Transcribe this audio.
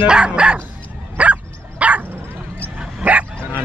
Na rin mga boss.